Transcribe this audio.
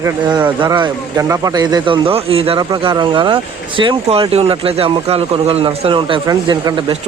ధర జెండాపాట ఏదైతే ఉందో ఈ ధర ప్రకారంగా సేమ్ క్వాలిటీ ఉన్నట్లయితే అమ్మకాలు కొనుగోలు నడుస్తూనే ఉంటాయి ఫ్రెండ్స్. దీనికంటే బెస్ట్.